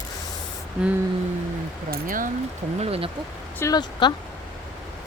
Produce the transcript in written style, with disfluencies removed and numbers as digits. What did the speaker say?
그러면 동물로 그냥 꾹 찔러줄까?